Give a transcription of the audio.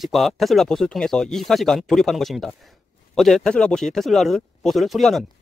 집과 테슬라 봇을 통해서 24시간 조립하는 것입니다. 어제 테슬라 봇이 테슬라를 봇을 수리하는.